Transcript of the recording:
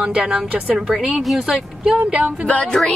Denim, Justin and Brittany, and he was like, yeah, I'm down for that. The dream.